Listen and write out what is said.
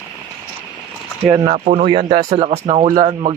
Yan, napuno yan dahil sa lakas ng ulan.